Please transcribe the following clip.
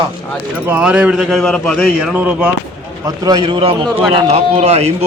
இப்போ ஆறே விடுத்த கறி வரப்போ அதே 200 ரூபா, 10 ரூபா, 20 ரூபா, 30 ரூபா, 40 ரூபா, 50.